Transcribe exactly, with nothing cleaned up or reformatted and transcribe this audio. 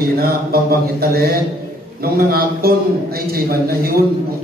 Na bang bang itale nong na ngap kon ai thei ban na hiun.